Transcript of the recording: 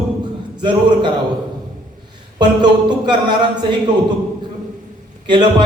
जरूर करावं, पण कौतुक करणाऱ्यांचंही कौतुक केलं पाहिजे.